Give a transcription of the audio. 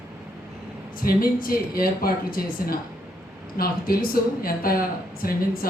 శ్రమించి ఏర్పాట్లు చేసిన, నాకు తెలుసు ఎంత శ్రమించాలో.